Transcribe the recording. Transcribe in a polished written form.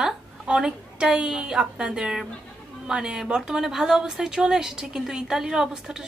অনেকটাই আপনাদের মানে বর্তমানে ভালো অবস্থায় চলে এসেছে, কিন্তু ইতালির অবস্থাটা।